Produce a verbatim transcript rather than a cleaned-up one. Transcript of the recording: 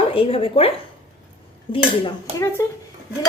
এইভাবে করে দিয়ে দিলাম, ঠিক আছে? দিলাম।